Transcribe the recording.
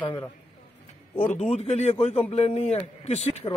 मेरा। और दूध के लिए कोई कंप्लेन नहीं है किसी।